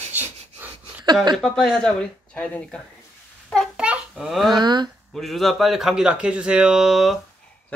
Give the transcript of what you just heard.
자, 이제 빠빠이 하자, 우리. 자야 되니까. 빠빠이. 어. 우리 루다 빨리 감기 낫게 해주세요.